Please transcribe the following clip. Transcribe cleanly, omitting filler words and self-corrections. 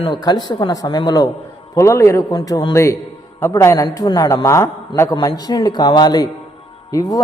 కలుసుకున్న సమయంలో పొలాలు ఎరుకుంటూ ఉంది. అప్పుడు ఆయన అంటున్నాడమ్మా, నాకు మంచినీళ్ళు కావాలి ఇవ్వు.